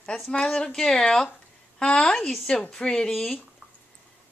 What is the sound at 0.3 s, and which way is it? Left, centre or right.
A woman's voice, centre.